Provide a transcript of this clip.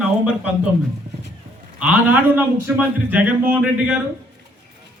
November 19. ఆనాడున్న ముఖ్యమంత్రి జగన్మోహన్ రెడ్డి గారు.